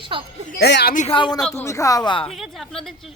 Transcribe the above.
এই আমি খাওয়াবো না, তুমি খাওয়াবা। ঠিক আছে, আপনাদের।